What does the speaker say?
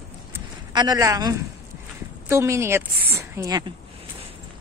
Ano lang, 2 minutes. Ayan.